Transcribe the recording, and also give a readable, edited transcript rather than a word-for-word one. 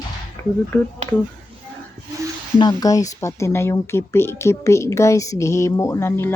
Na guys, pati na yung kipi-kipi guys, gihimo na nila.